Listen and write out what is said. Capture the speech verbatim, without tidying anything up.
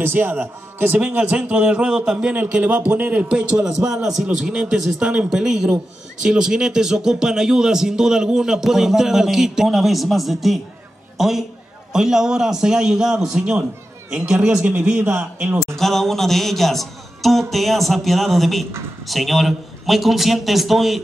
Deseada. Que se venga al centro del ruedo también el que le va a poner el pecho a las balas si los jinetes están en peligro. Si los jinetes ocupan ayuda, sin duda alguna puede entrar al quite. Una vez más de ti. Hoy, hoy la hora se ha llegado, Señor, en que arriesgue mi vida en los, cada una de ellas. Tú te has apiadado de mí, Señor. Muy consciente estoy.